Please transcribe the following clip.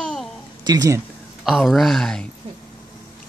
Do it again. All right.